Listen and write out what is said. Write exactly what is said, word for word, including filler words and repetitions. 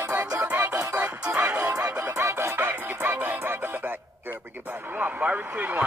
Back, girl, bring it back. You want barbecue? You want